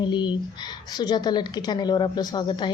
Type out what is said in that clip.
सुजाता लटके चॅनेलवर आपलं स्वागत आहे.